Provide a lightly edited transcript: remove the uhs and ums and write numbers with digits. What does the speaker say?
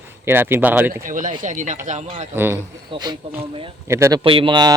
Tingnan natin baka ulit. Eh, wala isa, hindi nakasama. Kukunin pa mamaya. Ito na po yung mga